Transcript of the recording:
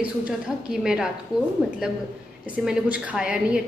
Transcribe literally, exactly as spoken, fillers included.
सोचा था कि मैं रात को मतलब ऐसे मैंने कुछ खाया नहीं।